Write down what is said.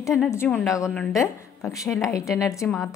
Energy ഉണ്ടാകുന്നുണ്ട്, പക്ഷേ light energy മാത്രം.